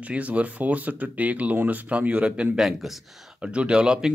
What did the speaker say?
Were forced to take loans from European banks. और जो developing